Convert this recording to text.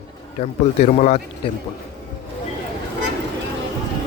Temple Tirumala temple.